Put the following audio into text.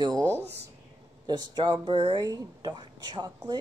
The strawberry, dark chocolate.